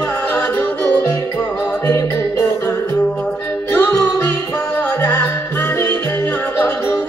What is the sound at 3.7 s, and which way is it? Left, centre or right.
Music, left.